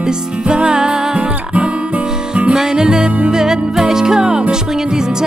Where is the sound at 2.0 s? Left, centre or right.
Right.